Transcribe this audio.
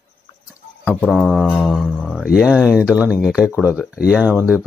அப்புறம் ஏன் இதெல்லாம் நீங்கள் கேட்கக்கூடாது, ஏன் வந்து.